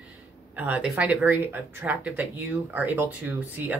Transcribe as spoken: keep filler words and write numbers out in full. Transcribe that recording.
Uh, they find it very attractive that you are able to see